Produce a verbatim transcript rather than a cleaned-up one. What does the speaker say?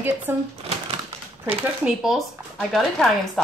Get some pre-cooked meatballs. I got Italian style.